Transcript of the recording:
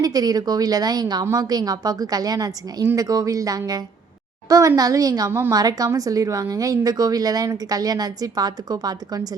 தெரிகிற கோவிலில் தான் எங்கள் அம்மாவுக்கும் எங்கள் அப்பாவுக்கும் கல்யாணம் ஆச்சுங்க. இந்த கோவில் தாங்க. எப்போ வந்தாலும் எங்கள் அம்மா மறக்காமல் சொல்லிடுவாங்கங்க, இந்த கோவிலில் தான் எனக்கு கல்யாணம் ஆச்சு, பார்த்துக்கோ பார்த்துக்கோன்னு சொல்லி.